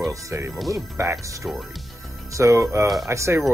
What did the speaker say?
Stadium. A little backstory. So I say